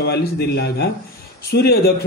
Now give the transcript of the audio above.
44 दिन लागा। सूर्य दक्षिण।